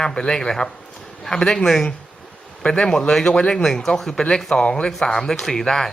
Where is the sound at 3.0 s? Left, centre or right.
Centre.